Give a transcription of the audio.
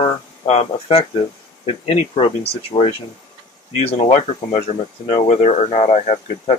Effective in any probing situation to use an electrical measurement to know whether or not I have good touch.